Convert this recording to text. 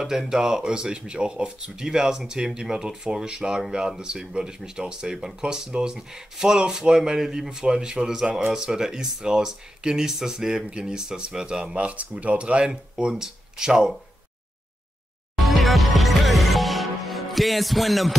Denn da äußere ich mich auch oft zu diversen Themen, die mir dort vorgeschlagen werden. Deswegen würde ich mich da auch sehr über einen kostenlosen Follow freuen, meine lieben Freunde. Ich würde sagen, euer Sweater ist raus. Genießt das Leben, genießt das Wetter. Macht's gut, haut rein und ciao. Dance when the